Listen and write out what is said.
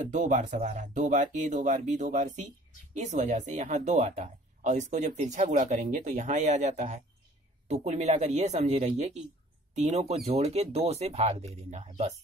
दो बार सब आ रहा है, दो बार ए, दो बार बी, दो बार सी, इस वजह से यहाँ 2 आता है। और इसको जब तिरछा गुणा करेंगे तो यहाँ ये आ जाता है। तो कुल मिलाकर ये समझे रहिए कि तीनों को जोड़ के 2 से भाग दे देना है बस।